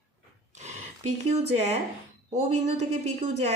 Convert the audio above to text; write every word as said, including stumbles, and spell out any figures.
P Q জ্যা, ও বিন্দু থেকে পি কিউ জ্যা।